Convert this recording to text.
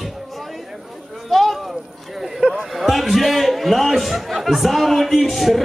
Takže náš závodník.